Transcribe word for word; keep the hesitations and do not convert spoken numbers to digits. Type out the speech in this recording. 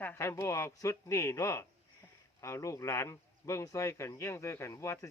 ค่ะ คันบ่ออกสุดนี่เนาะเอาลูกหลานเบิ่งซอยกันเยี่ยงซอยกันว่า